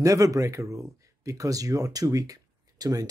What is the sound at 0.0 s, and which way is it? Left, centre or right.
Speech, right.